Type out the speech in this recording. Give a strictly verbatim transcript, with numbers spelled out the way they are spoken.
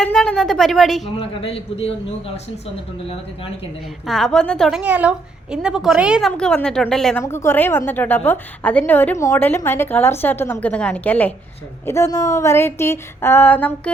എന്താണ് ഇന്നത്തെ പരിപാടി? നമ്മളെ കടയിൽ പുതിയ ന്യൂ കളക്ഷൻസ് വന്നിട്ടുണ്ടല്ലോ, അതൊക്കെ കാണിക്കണ്ടേ നമുക്ക്? ആ, അപ്പോൾ ഒന്ന് തുടങ്ങിയാലോ? ഇന്നിപ്പോൾ കുറേ നമുക്ക് വന്നിട്ടുണ്ടല്ലേ? നമുക്ക് കുറേ വന്നിട്ടുണ്ട്. അപ്പോൾ അതിന്റെ ഒരു മോഡലും അതിന്റെ കളർ ചാർട്ടും നമുക്കിന്ന് കാണിക്കാം അല്ലേ? ശരി. ഇതൊന്ന് വെറൈറ്റി നമുക്ക്.